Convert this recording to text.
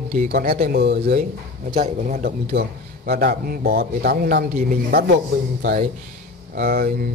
Thì con STM ở dưới nó chạy và nó hoạt động bình thường. Và đã bỏ 7805 thì mình bắt buộc mình phải.